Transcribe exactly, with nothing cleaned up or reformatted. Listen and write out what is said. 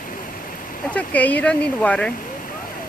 It's okay, you don't need water.